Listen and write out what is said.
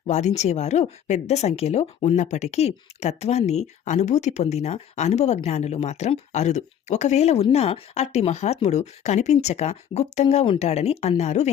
వాదించేవారు పెద్ద సంఖ్యలో ఉన్నప్పటికీ తత్వాన్ని అనుభూతి పొందిన అనుభవ జ్ఞానులు మాత్రం అరుదు. ఒకవేళ ఉన్నా అట్టి మహాత్ముడు కనిపించక గుప్తంగా ఉంటాడని అన్నారు.